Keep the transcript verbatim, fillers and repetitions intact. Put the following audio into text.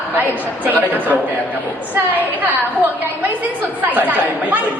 ได้อย่างชัดเจน แล้วก็ได้เห็นสโลแกนครับผม ใช่ค่ะ ห่วงใยไม่สิ้นสุดใส่ใจ ใส่ใจไม่เคย